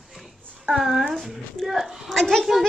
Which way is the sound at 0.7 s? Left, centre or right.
Centre.